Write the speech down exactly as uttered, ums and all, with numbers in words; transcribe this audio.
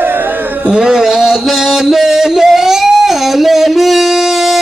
لا لا لا لا.